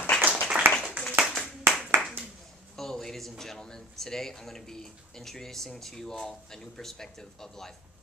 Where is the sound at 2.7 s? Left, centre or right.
Centre.